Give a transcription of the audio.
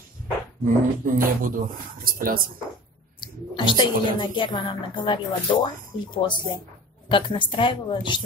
Не буду распыляться. А что Елена Германовна говорила до и после? Как настраивала, что?